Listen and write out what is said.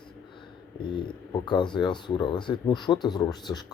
І показує Асура висить. Ну що ти зробиш? Це ж.